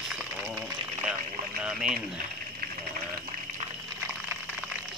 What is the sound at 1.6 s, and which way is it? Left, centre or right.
Speech, centre.